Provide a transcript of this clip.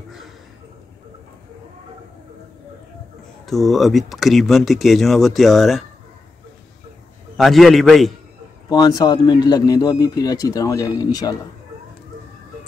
तो अभी तकरीबन टिक्के जो है वो तैयार है। हाँ जी अली भाई, 5-7 मिनट लगने दो अभी, फिर अच्छी तरह हो जाएंगे इंशाल्लाह।